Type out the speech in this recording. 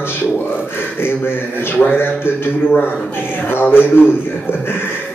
Joshua. Amen. It's right after Deuteronomy. Hallelujah.